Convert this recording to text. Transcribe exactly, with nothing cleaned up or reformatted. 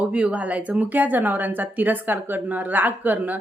पिऊ घालायचं, मुक्या जनावरांचा तिरस्कार करणं, राग करणं.